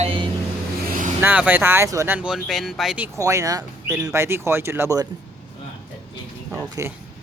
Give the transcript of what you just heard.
หน้าไฟท้ายส่วนด้านบนเป็นไปที่คอยนะ เป็นไปที่คอยจุดระเบิด โอเค